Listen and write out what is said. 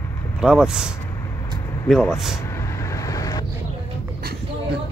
Pravac Milovac.